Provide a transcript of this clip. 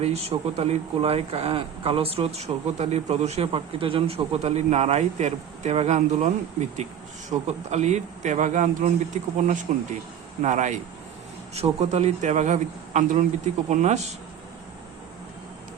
শওকত আলীর কোলায় কালোস্রোত, শওকত আলীর প্রদোষে প্রাকৃতজন, শওকত আলীর নারাই তেভাগা আন্দোলন ভিত্তিক। শওকত আলীর তেভাগা আন্দোলন ভিত্তিক উপন্যাস কোনটি? নারাই। শওকত আলীর তেভাগা আন্দোলন ভিত্তিক উপন্যাস।